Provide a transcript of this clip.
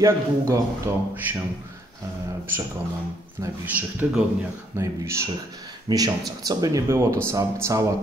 Jak długo, to się przekonam w najbliższych tygodniach, najbliższych miesiącach. Co by nie było, to cała